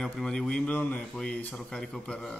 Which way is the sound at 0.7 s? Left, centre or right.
Left.